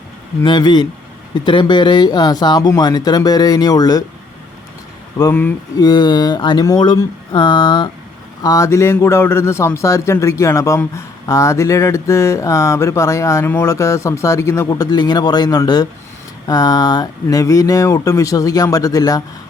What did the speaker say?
നവീൻ, ഇത്രയും പേരെ, സാബുമോൻ, ഇത്രയും പേരെ ഇനിയുള്ളു. അപ്പം ഈ അനുമോളും ആദിലയും കൂടെ അവിടെ ഇരുന്ന് സംസാരിച്ചുകൊണ്ടിരിക്കുകയാണ്. അപ്പം ആദിലയുടെ അടുത്ത് അവർ അനുമോളൊക്കെ സംസാരിക്കുന്ന കൂട്ടത്തിൽ ഇങ്ങനെ പറയുന്നുണ്ട്, നവീനെ ഒട്ടും വിശ്വസിക്കാൻ പറ്റത്തില്ല.